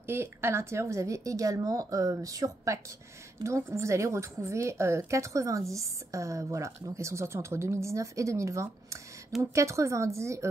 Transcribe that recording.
Et à l'intérieur, vous avez également sur pack. Donc vous allez retrouver 90, voilà. Donc elles sont sorties entre 2019 et 2020. Donc 90